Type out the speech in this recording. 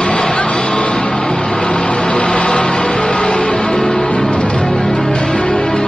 No.